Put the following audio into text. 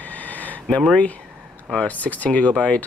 Memory, 16 GB.